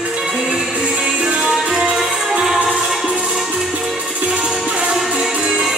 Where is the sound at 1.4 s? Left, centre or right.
Centre.